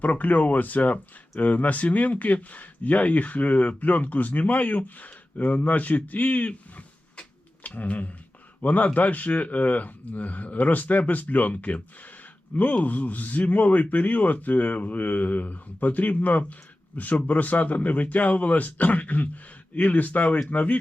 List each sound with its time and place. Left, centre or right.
0.0 s speech: left